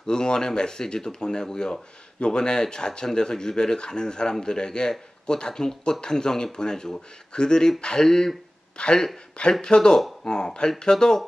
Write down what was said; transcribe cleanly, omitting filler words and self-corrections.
응원의 메시지도 보내고요. 요번에 좌천돼서 유배를 가는 사람들에게 꽃 한 송이 보내주고 그들이 발표도.